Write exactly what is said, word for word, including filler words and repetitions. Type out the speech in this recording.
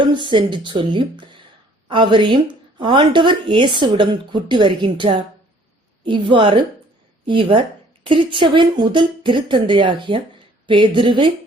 சென்று சொல்லி அவரையும் ஆண்டவர் இயேசுவிடம் கூட்டி வருகின்றார். இவ்வாறு இவர் திருச்சபையின் முதல் திருத்தந்தையாகிய பேதுருவை.